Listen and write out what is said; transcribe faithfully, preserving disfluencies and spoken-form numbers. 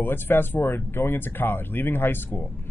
Let's fast forward going into college, leaving high school.